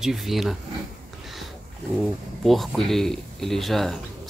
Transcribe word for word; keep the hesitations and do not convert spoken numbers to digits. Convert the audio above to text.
Divina. O porco, ele, ele já